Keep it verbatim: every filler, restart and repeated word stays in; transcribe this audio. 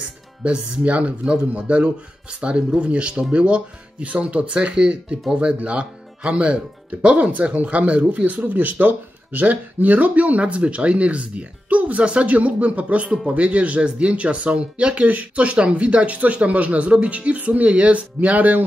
Bez zmian w nowym modelu, w starym również to było i są to cechy typowe dla Hammerów. Typową cechą Hammerów jest również to, że nie robią nadzwyczajnych zdjęć. Tu w zasadzie mógłbym po prostu powiedzieć, że zdjęcia są jakieś, coś tam widać, coś tam można zrobić i w sumie jest w miarę.